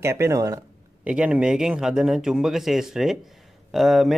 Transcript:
කැපෙනවා නම්, ඒ කියන්නේ මේකෙන් හදන චුම්බක ක්ෂේත්‍රේ.